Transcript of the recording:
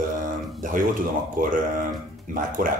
De ha jól tudom, akkor már korábban